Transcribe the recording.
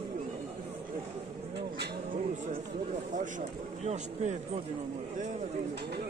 Dobro se, dobra paša. Još 5 godina mora.